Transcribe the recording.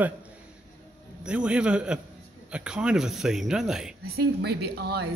They all have a kind of a theme, don't they? I think maybe eyes.